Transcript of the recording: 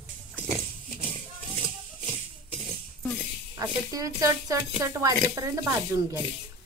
असं तीळ चट चट चट वाजेपर्यंत भाजून घ्यायचं.